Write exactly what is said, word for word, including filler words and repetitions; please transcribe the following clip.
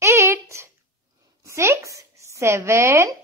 eight, six, seven.